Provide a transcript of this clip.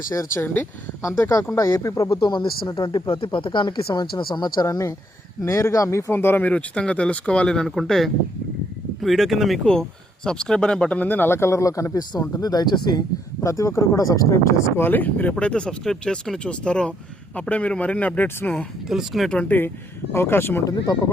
Share చేయండి. అంతేకాకుండా AP ప్రభుత్వం అందిస్తున్నటువంటి ప్రతి పథకానికి సంబంధించిన సమాచారాన్ని నేరుగా మీ ఫోన్ ద్వారా మీరు ఉచితంగా తెలుసుకోవాలి అని అనుకుంటే వీడియో కింద మీకు సబ్స్క్రైబ్ అనే బటన్ ఉంది, నల్ల కలర్లో కనిపిస్తూ ఉంటుంది. దయచేసి ప్రతి ఒక్కరు కూడా సబ్స్క్రైబ్ చేసుకోవాలి. మీరు ఎప్పుడైతే సబ్స్క్రైబ్ చేసుకుని చూస్తారో అప్పుడే మీరు మరిన్ని అప్డేట్స్ను తెలుసుకునేటువంటి అవకాశం ఉంటుంది. తప్పకుండా.